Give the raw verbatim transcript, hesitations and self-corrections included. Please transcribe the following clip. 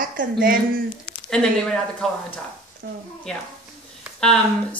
And then And then they would add the color on top. Oh. Yeah. Um,